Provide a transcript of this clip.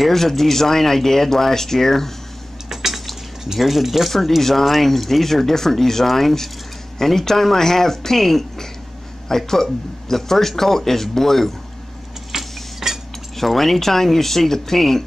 Here's a design I did last year. And here's a different design. These are different designs. Anytime I have pink, I put the first coat is blue. So anytime you see the pink,